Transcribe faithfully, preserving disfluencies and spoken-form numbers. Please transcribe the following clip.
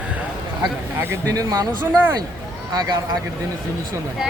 আগ- আগের দিনের মানুষও নাই, আগার আগের দিনের জিনিসও নাই।